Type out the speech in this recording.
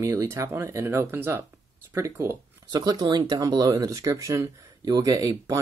Immediately tap on it and it opens up. It's pretty cool. So click the link down below in the description. You will get a bunch.